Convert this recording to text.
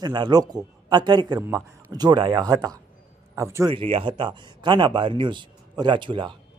લોકો આ કાર્યક્રમમાં જોડાયા હતા. આપ જોઈ રહ્યા હતા કાનાબાર ન્યૂઝ, રાજુલા.